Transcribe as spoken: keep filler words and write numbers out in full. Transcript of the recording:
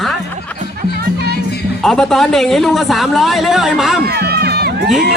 อบตเหน่งไอ้ลูกก็สามร้อยเร็วไอ้มัม ยิง.